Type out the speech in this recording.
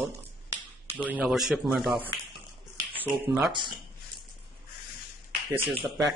Doing our shipment of soap nuts. This is the pack.